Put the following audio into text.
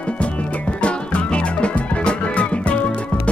(no speech)